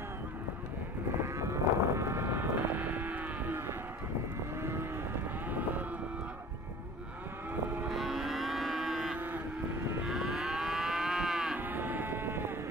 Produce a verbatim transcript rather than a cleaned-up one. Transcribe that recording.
(no speech)